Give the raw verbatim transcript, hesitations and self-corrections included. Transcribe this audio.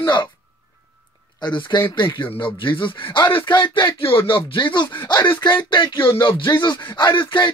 Enough. I just can't thank you enough, Jesus. I just can't thank you enough, Jesus. I just can't thank you enough, Jesus. I just can't.